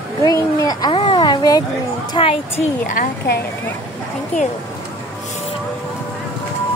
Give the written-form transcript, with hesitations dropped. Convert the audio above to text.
Green milk. Ah, red Thai tea. Okay. Thank you.